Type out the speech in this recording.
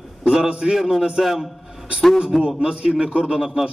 Зараз вірно несемо службу на східних кордонах нашої.